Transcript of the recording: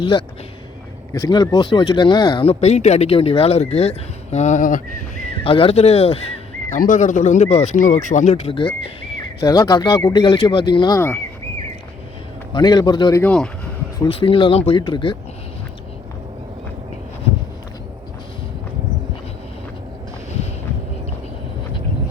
இல்லை. இங்கே சிக்னல் போஸ்ட்டும் வச்சுட்டாங்க. இன்னும் பெயிண்ட் அடிக்க வேண்டிய வேலை இருக்குது. அதுக்கு அடுத்தது அம்பகரத்தூர்ல வந்து இப்போ சிக்னல் ஒர்க்ஸ் வந்துகிட்ருக்கு. ஸோ எல்லாம் கரெக்டாக குட்டி கழித்து பார்த்தீங்கன்னா பணிகள் பொறுத்த வரைக்கும் ஃபுல் ஸ்விங்கில் தான் போயிட்டுருக்கு.